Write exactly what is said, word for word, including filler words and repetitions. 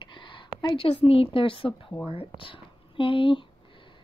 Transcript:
I just need their support. Hey?